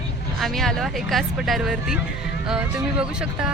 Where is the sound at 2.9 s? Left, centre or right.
Centre.